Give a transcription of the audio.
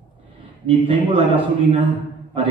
Ni tengo la gasolina para